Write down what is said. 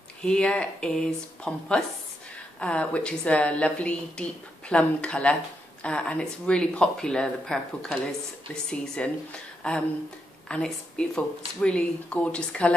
Here is Pompous, which is a lovely deep plum colour, and it's really popular, the purple colours this season, and it's beautiful. It's really gorgeous colour.